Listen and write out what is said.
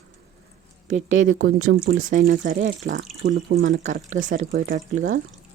పెట్టేది కొంచెం పులుసు అయినా సరే అట్లా పులుపు మనకు కరెక్ట్గా సరిపోయేటట్లుగా.